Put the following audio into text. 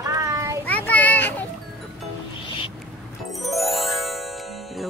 Bye-bye. Hello.